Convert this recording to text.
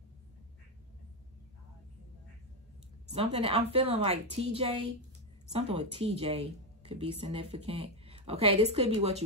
Something that I'm feeling like TJ, something with TJ could be significant. Okay, this could be what you